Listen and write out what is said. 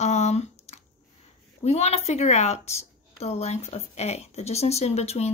We want to figure out the length of A, the distance in between